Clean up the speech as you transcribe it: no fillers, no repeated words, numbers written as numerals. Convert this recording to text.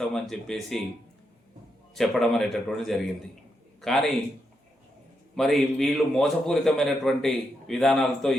అని చెప్పేసి చెప్పడం అనేటటువంటి జరిగింది. కానీ మరి వీళ్ళు మోసపూరితమైనటువంటి విధానాలతో.